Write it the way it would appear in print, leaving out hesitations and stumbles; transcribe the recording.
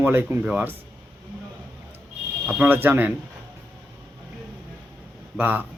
আলাইকুম ভিউয়ার্স, আপনারা জানেন বা